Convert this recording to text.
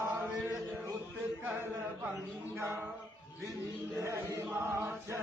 Utkal Banga Vindhya Himachal.